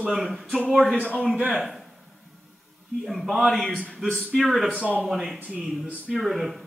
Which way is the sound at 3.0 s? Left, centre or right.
Centre.